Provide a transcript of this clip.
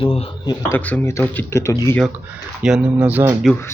Я так замітив тільки тоді, як я ним назадю.